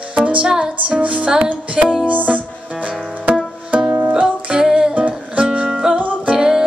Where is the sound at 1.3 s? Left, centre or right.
Right.